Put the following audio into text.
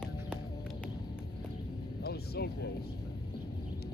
That was so close.